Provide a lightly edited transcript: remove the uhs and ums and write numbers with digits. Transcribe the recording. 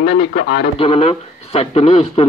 నీకు ఆరోగ్యమును శక్తిని ఇస్తుంది.